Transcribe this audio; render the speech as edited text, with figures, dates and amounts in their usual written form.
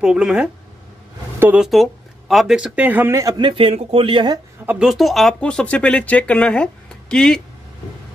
Problem है। तो दोस्तों आप देख सकते हैं हमने अपने फैन को खोल लिया है। अब दोस्तों आपको सबसे पहले चेक करना है कि